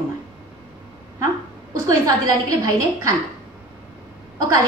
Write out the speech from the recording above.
कुमार, हाँ, उसको इंसाफ दिलाने के लिए भाई ने खान को और काली।